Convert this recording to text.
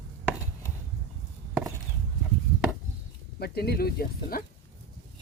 మట్టిని లూజ్ చేస్తున్నా.